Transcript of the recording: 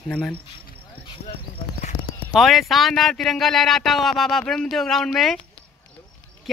नमन। और ये शानदार तिरंगा लहराता हुआ बाबा ब्रह्मदेव ग्राउंड में।